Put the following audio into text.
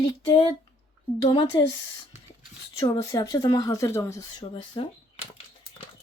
Birlikte domates çorbası yapacağız ama hazır domates çorbası.